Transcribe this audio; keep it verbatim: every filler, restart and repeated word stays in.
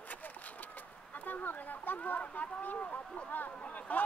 A tam hore, tam hore nad tým. A tu.